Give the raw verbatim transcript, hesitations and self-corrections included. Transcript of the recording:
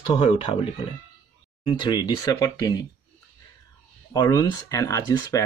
হৈ উঠা বুলি ক'লে। থ্ৰী, দৃশ্যপট তিনি। Arun's and Aziz.